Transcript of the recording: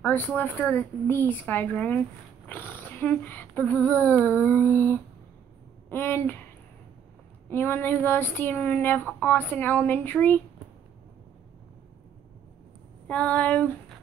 Arselifter, the Sky Dragon. And anyone who goes to F. Austin Elementary? Hello.